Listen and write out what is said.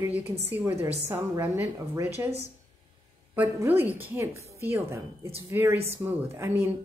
You can see where there's some remnant of ridges, but really you can't feel them. It's very smooth. I mean,